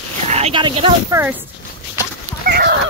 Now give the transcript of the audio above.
I gotta get out first.